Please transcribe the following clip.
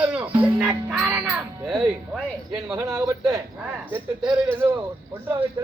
என்ன காரணம்? என் மகனாகப்பட்ட 8 தேரில் ஒன்றாக.